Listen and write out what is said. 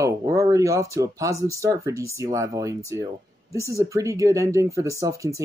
We're already off to a positive start for DC Live Volume 2. This is a pretty good ending for the self-contained.